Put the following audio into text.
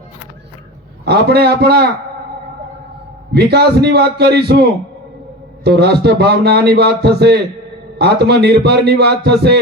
આપણે આપણા વિકાસની વાત કરીશું તો રાષ્ટ્ર ભાવનાની વાત થશે, આત્મનિર્ભરની વાત થશે.